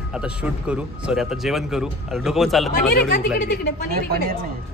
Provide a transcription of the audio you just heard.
आता शूट करू, सॉरी, आता जेवण करू. आता डोकं पण चालत नाही माझं, एवढी भूक लागली. तिकडे पनीर इकडे.